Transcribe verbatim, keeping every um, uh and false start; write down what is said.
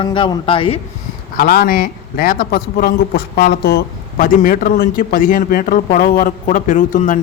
ఉంటాయి. అలానే లేత పసుపు రంగు పుష్పాలతో పది మీటర్ల నుంచి పదిహేను మీటర్ల పొడవు వరకు కూడా పెరుగుతుందండి.